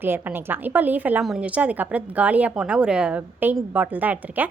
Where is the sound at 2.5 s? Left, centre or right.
Centre.